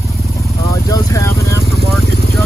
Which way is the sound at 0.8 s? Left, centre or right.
Left.